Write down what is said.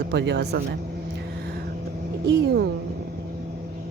Пов'язане. І